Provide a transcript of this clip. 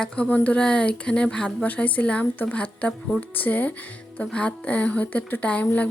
দেখো বন্ধুরা, এখানে ভাত বসাইছিলাম, তো ভাতটা ফুটছে। তো ভাত হতে একটু টাইম লাগবে।